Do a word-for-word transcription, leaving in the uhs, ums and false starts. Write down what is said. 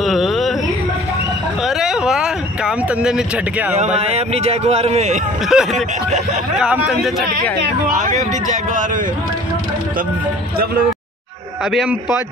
अरे वाह, काम धंधे नहीं छटके आए हम आए अपनी जैगुआर में। काम धंधे छटके आए आगे अपनी जैगुआर में। सब सब लोग। अभी हम पहुंच।